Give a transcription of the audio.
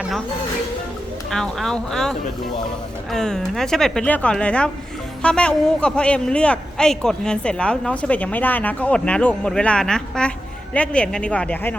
เนาะ เอาเอาเอา จะไปดูเอาแล้วกันนะ เอองั้นเชเบตไปเลือกก่อนเลย ถ้าแม่อูกับพ่อเอ็มเลือกไอ้ยกดเงินเสร็จแล้วน้องเชเบตยังไม่ได้นะ ก็อดนะลูกหมดเวลานะไปแลกเหรียญกันดีกว่าเดี๋ยวให้น้อง